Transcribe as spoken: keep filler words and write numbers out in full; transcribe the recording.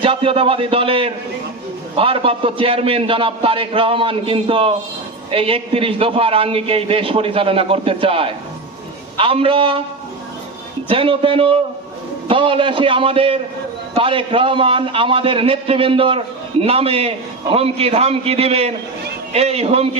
জাতীয়তাবাদী দলের ভারপ্রাপ্ত চেয়ারম্যান জনাব তারেক রহমান কিন্তু এই একত্রিশ দফার আঙ্গিকে এই দেশ পরিচালনা করতে চায়। আমরা যেন তেন দল এসে আমাদের তারেক রহমান, আমাদের নেতৃবৃন্দর নামে হুমকি ধামকি দিবেন, এই হুমকি।